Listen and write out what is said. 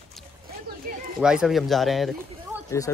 तो गाइस अभी हम जा रहे हैं, देखो ये सब।